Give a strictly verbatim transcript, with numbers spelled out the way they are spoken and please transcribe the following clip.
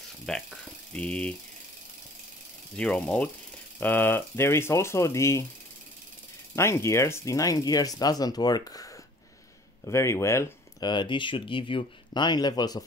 Back, the zero mode. Uh, there is also the nine gears. The nine gears doesn't work very well. Uh, this should give you nine levels of